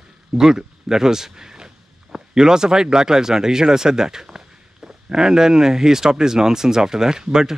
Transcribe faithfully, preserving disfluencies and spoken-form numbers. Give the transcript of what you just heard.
Good. That was, you lost the fight, Black Lives Matter. He should have said that. And then he stopped his nonsense after that. But